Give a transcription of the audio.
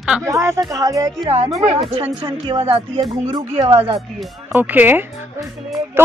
यहाँ ऐसा कहा गया है कि रात को यहाँ छन छन की आवाज आती है, घुंघरू की आवाज आती है। ओके। तो इसलिए। तो।